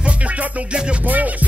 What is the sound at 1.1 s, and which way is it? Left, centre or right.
Music, right.